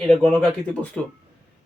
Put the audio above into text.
এটা গণকাকৃতি বস্তু।